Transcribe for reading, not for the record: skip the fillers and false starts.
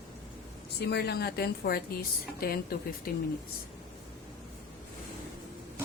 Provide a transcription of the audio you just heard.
Simmer lang natin for at least 10 to 15 minutes.